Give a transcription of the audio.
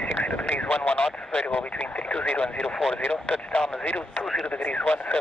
60 degrees 11 knots, variable between 320 and 040, touchdown 020 degrees 17.